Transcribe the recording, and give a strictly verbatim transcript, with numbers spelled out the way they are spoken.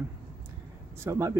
So it might be.